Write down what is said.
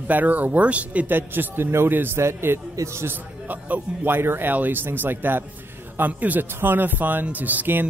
Better or worse. That just the note is that it's just wider alleys, things like that. It was a ton of fun to scan.